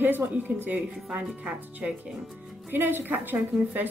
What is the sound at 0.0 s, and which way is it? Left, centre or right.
Speech, right.